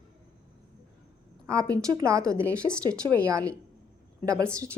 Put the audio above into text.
Half inch cloth వదిలేసి stitch వేయాలి. Double stitch.